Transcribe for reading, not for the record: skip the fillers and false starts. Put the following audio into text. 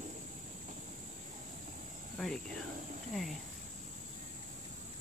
Where'd he go? There he is.